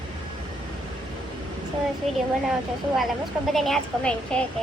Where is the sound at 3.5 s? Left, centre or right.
Centre.